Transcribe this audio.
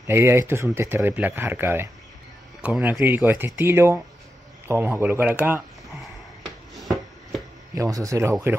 La idea de esto es un tester de placas arcade. Con un acrílico de este estilo, lo vamos a colocar acá y vamos a hacer los agujeros.